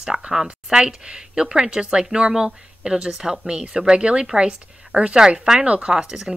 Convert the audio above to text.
.com site. You'll print just like normal. It'll just help me. So regularly priced, or sorry, final cost is going to